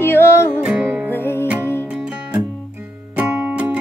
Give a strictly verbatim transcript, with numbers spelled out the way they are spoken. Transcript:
Your way.